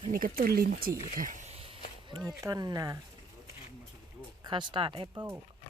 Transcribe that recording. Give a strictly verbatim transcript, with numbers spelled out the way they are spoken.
อันนี้ก็ต้นลิ้นจี่ค่ะ นี่ต้น custard apple.